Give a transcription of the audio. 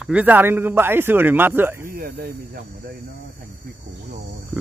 Cứ ra đến cái bãi xưa thì mát rượi. Bây giờ đây mình dòng ở đây nó thành quy củ rồi.